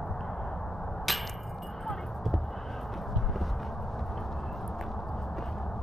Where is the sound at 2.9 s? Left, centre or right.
Centre.